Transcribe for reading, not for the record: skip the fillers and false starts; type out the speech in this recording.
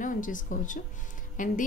ఉంచేసుకోవచ్చు. And.